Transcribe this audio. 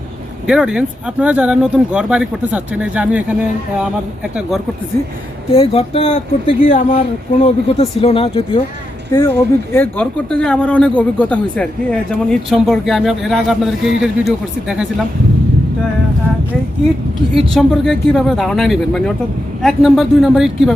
Dear audience, আপনারা যারা নতুন ঘর বাড়ি করতে চাচ্ছেন, এই যে আমি এখানে আমার একটা ঘর করতেছি, তো এই ঘরটা করতে গিয়ে আমার কোনো অভিজ্ঞতা ছিল না যদিও, তো এই ঘর করতে গিয়ে আমার অনেক অভিজ্ঞতা হয়েছে আর কি। যেমন ইট সম্পর্কে আমি এর আগে আপনাদেরকে ইটের ভিডিও করছি, দেখাইছিলাম। তো এই ইট সম্পর্কে কীভাবে ধারণা নেবেন, মানে অর্থাৎ 1 নম্বর 2 নম্বর ইট কীভাবে।